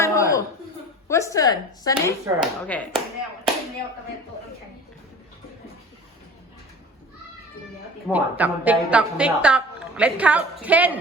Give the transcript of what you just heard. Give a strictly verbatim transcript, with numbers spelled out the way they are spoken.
Who? Whose turn? Sunny? Whose turn? Okay. Come on, come on, Tick tock, tick tock, tick tock. Let's count ten.